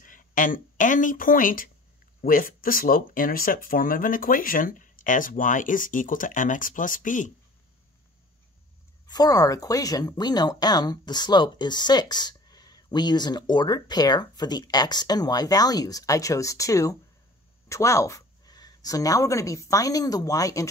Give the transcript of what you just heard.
and any point with the slope-intercept form of an equation as y is equal to mx plus b. For our equation, we know m, the slope, is 6. We use an ordered pair for the x and y values. I chose 2, 12. So now we're going to be finding the y-intercept.